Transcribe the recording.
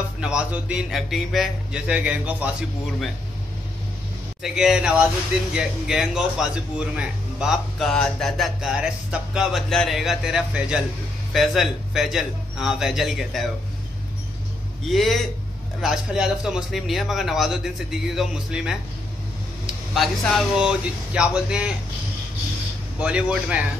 Nawazuddin acting पे, जैसे gang of Wasseypur में, जैसे कि नवाजुद्दीन गैंग ऑफ वासेपुर में बाप का, दादा का, अरे सबका बदला रहेगा तेरा फैजल, फैजल, फैजल, हाँ फैजल कहता है वो। ये राजपाल यादव तो मुस्लिम नहीं है, मगर नवाजुद्दीन सिद्दीकी तो मुस्लिम है। पाकिस्तान वो क्या बोलते हैं बॉलीवुड में है।